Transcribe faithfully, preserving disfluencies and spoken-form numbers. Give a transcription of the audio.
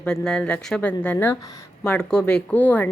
ಬಂಧನ ರಕ್ಷಾಬಂಧನ ಮಾಡ್ಕೋಬೇಕು.